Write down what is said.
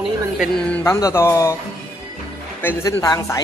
นี้มันเป็นปั๊มตต เป็นเส้นทางสาย